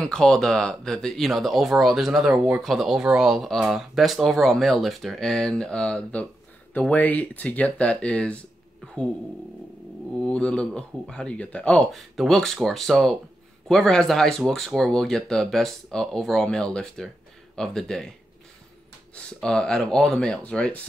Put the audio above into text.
Called the you know, the overall, there's another award called the overall best overall male lifter, and the way to get that is how do you get that? Oh, the Wilks score. So whoever has the highest Wilks score will get the best overall male lifter of the day, out of all the males, right?